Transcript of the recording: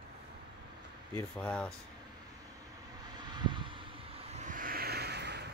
Beautiful house.